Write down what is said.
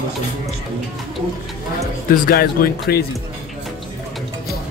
This guy is going crazy.